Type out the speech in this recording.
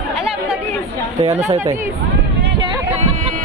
Alam na this. Te, ano sa'yo, te? Siyempre.